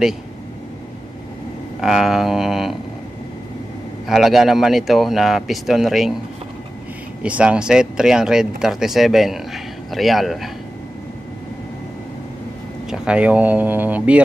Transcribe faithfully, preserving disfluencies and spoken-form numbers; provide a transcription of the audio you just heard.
Ang halaga naman nito na piston ring, isang set three hundred thirty-seven riyal. Tsaka yung